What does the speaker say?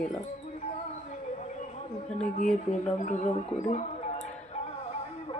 গেলাম। ওখানে গিয়ে প্রণাম টনাম করে।